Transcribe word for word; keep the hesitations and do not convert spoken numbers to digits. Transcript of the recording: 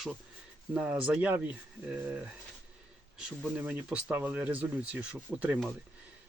Що на заяві, е, щоб вони мені поставили резолюцію, щоб утримали.